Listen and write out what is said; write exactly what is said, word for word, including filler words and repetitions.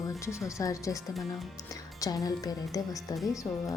So search చేస్తే మన channel పేరు అయితే వస్తుంది. సో.